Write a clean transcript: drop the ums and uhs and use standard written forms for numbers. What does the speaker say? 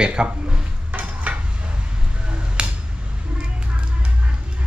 ครับ